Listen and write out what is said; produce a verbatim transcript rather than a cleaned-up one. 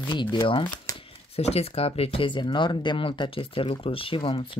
Video. Să știți că apreciez enorm de mult aceste lucruri și vă mulțumesc.